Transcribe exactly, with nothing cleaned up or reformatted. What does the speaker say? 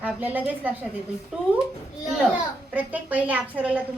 आपल्या लगेच लक्षात येतो टू ल. प्रत्येक पहिल्या अक्षराला.